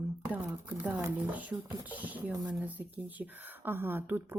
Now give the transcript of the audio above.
Так, далі, що тут ще в мене закінчив? Ага, тут.